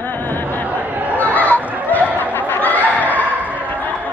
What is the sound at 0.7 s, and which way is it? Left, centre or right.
Chatter, right.